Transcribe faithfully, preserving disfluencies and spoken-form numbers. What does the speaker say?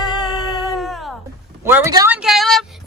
Where are we going, Caleb?